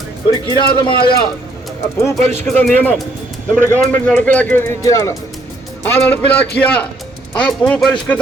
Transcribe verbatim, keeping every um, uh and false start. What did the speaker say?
ഒരു കിരാതമായ ഭൂപരിഷ്കൃത നിയമം നമ്മുടെ ഗവൺമെന്റ് നടപ്പിലാക്കിയിരിക്കുകയാണ്. ആ നടപ്പിലാക്കിയ ആ ഭൂപരിഷ്കൃത.